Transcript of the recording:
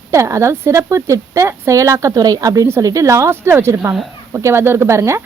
அதாவது சிறப்பு திட்ட செயலாக்கத்துறை அப்படின்னு சொல்லிட்டு லாஸ்ட்டில் வச்சுருப்பாங்க. ஓகேவா? அது இருக்கு பாருங்க.